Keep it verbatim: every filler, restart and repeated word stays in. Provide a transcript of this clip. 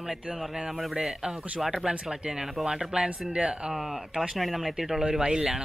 നമ്മൾ എത്തിയതെന്ന് പറഞ്ഞാൽ നമ്മളിവിടെ ആ, കുറച്ച് water plants collect ചെയ്യാനാണ്. അപ്പോൾ വാട്ടർ പ്ലാന്റ്സിന്റെ കളക്ഷന് വേണ്ടി നമ്മൾ എത്തിയിട്ടുള്ള ഒരു വയലിലാണ്.